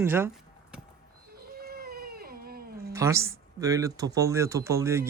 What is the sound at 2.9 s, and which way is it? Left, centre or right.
Speech, centre.